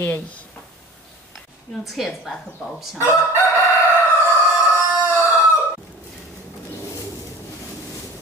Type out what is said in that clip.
用菜子把它包平。